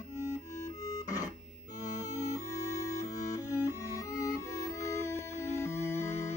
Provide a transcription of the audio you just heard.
(no speech)